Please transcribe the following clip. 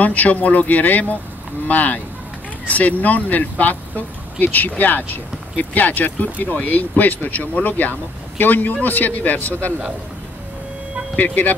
Non ci omologheremo mai, se non nel fatto che ci piace, che piace a tutti noi, e in questo ci omologhiamo, che ognuno sia diverso dall'altro. Perché la